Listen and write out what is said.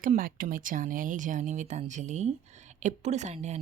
Welcome back to my channel Journey with Anjali. ఎప్పుడు Sunday.